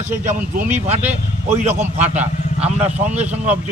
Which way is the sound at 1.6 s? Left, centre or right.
Centre.